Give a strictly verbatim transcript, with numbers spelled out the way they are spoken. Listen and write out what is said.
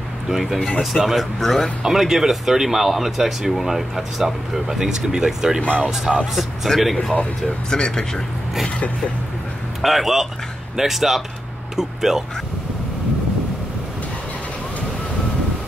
Doing things in my stomach. Brewing? I'm gonna give it a thirty mile. I'm gonna text you when I have to stop and poop. I think it's gonna be like thirty miles tops. So I'm getting a coffee too. Send me a picture. All right, well, next stop, Poopville.